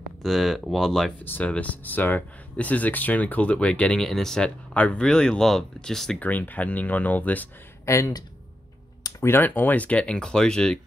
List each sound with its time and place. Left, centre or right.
0.2 s speech: centre
1.2 s speech: left; by 6.1 s centre
6.1 s speech: left
7.8 s speech: left
9.2 s speech: left; by 10.8 s centre